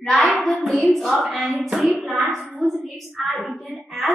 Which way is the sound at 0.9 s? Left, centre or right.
Centre.